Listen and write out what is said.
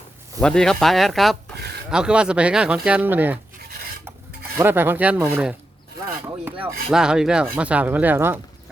สวัสดีครับป๋าแอดครับ เอาคือว่าจะไปเฮ็ดงานขอนแก่นมาเนี่ย บ่ได้ไปขอนแก่นมาเนี่ย ล่าเขาอีกแล้ว ล่าเขาอีกแล้ว มาสาบให้มันแล้วเนาะ